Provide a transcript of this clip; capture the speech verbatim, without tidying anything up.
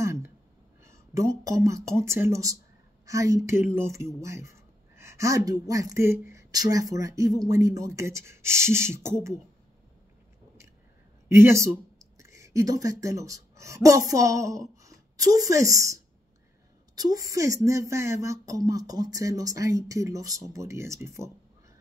Don come and come tell us how he take love him wife, how the wife take try for her even when he not get shishi kobo. You hear so? He don't first tell us. But for Two-Face, Two-Face never ever come and come tell us how he take love somebody else before.